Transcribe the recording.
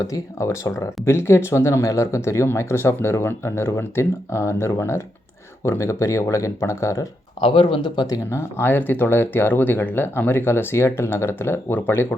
பற்றி அவர் சொல்கிறார். பில்கேட்ஸ் வந்து நம்ம எல்லாருக்கும் தெரியும், மைக்ரோசாஃப்ட் நிறுவனத்தின் நிறுவனர், ஒரு மிகப்பெரிய உலகின் பணக்காரர். அவர் வந்து பார்த்திங்கன்னா 1960களில் அமெரிக்காவில் சியாட்டில் நகரத்தில் ஒரு பள்ளிக்கூடத்தில்.